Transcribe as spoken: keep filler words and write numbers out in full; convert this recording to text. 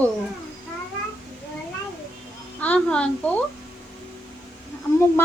আহাঙ্কু।